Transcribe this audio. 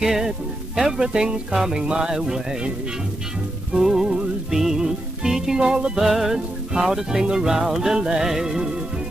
It, everything's coming my way. Who's been teaching all the birds how to sing a roundelay?